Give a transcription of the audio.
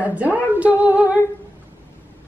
Dog door.